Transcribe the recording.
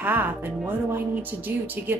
Path and what do I need to do to get